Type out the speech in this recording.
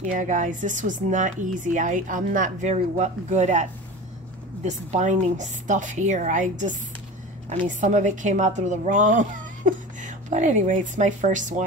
Yeah, guys, this was not easy. I'm not very good at this binding stuff here. I mean, some of it came out through the wrong. But anyway, it's my first one.